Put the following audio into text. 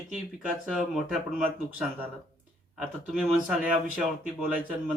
शेती पिकाचं मोठ्या प्रमाणात नुकसान झालं. आता तुम्ही म्हणसाल या विषयावरती बोलायचं.